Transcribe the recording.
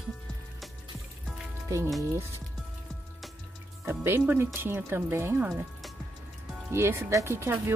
Tem esse. Tá bem bonitinho também, olha. E esse daqui que a Vil